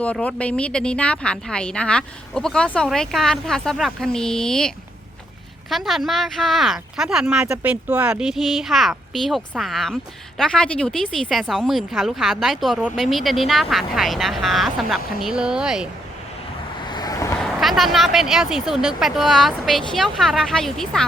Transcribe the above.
ตัวรถใบมีดเดนิน่าผ่านไทยนะคะ อุปกรณ์2รายการค่ะสำหรับคันนี้ คันถัดมาค่ะ คันถัดมาจะเป็นตัว DT ค่ะ ปี 63 ราคาจะอยู่ที่ 420,000 ค่ะ ลูกค้าได้ตัวรถใบมีดเดนิน่าผ่านไทยนะคะสำหรับคันนี้เลย คันถัดมาเป็น L4018 ตัว Special ค่ะ ราคาอยู่ที่